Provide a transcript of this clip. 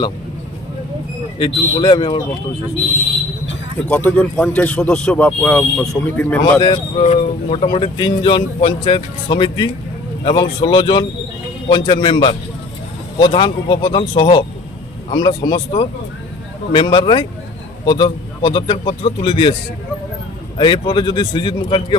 এইটুকু বলে আমি আমার বক্তব্য শেষ করছি। কতজন পঞ্চায়েত সদস্য বা সমিতির মেম্বার? আমাদের মোটামুটি 3 জন পঞ্চায়েত সমিতি এবং 16 জন পঞ্চায়েত মেম্বার, প্রধান উপপ্রধান সহ আমরা সমস্ত মেম্বাররাই পদত্যাগপত্র তুলে দিয়ে এসেছি। আর এরপরে যদি সুজিত মুখার্জিকে